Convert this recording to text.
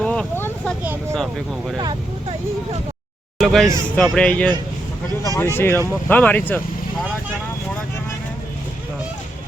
ટ્રાફિકમાં ઉભા રહ્યા. હેલો ગાઈસ, તો આપણે આવી ગયા જય શ્રી રામમાં. હા, મારી જ છે. હા.